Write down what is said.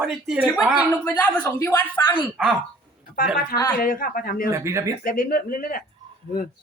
ไม่ได้จี้เลย ชีวิตจริงลุงไปเล่าไปส่งที่วัดฟัง อ้าว ป้าถามสิเลยค่ะป้าถามเร็ว แบบนี้นะพี่ แบบลิ้นด้วยเรื่อยๆเออ